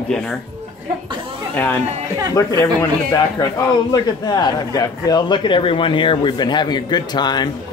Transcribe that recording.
Dinner. And look at everyone in the background. Oh, look at that. I've got Phil. Look at everyone here. We've been having a good time.